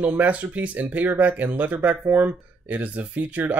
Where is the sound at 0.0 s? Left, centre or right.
Right.